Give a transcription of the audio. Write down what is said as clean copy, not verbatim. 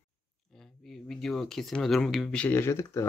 Bir video kesilme durumu gibi bir şey yaşadık da.